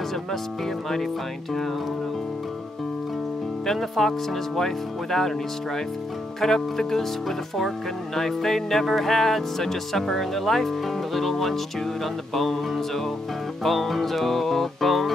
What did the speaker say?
'Cause it must be a mighty fine town, oh. Then the fox and his wife, without any strife, cut up the goose with a fork and knife. They never had such a supper in their life, and the little ones chewed on the bones, oh, bones, oh, bones.